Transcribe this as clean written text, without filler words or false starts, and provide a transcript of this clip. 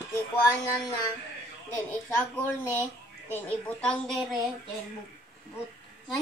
Ikuanan na, then isagol ni, then ibutang dire, then.